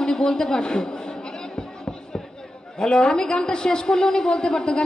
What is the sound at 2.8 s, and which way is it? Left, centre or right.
A woman's voice, centre.